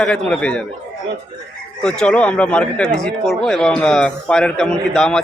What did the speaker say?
টাকায় তোমরা পেয়ে যাবে। তো চলো আমরা মার্কেটটা ভিজিট করব এবং পায়রার কেমন কি দাম আছে।